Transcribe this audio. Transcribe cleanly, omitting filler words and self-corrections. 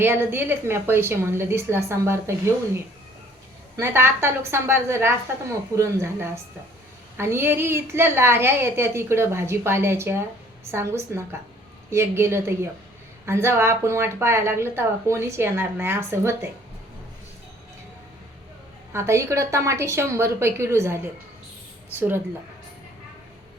याला दिलेत म्या पैसे, म्हणलं दिसला सांबार तर घेऊन ये, नाही तर आता लोक सांबार जर असता तर मग पुरण झालं असतं. आणि एरी इथल्या लाऱ्या येत्यात इकडं भाजीपाल्याच्या, सांगूच नका. एक गेलं तर एक, आणि जेव्हा आपण वाट पाहायला लागलं तेव्हा कोणीच येणार नाही असं होतंय. आता इकडं टमाटे 100 रुपये किलो झाले सुरतला.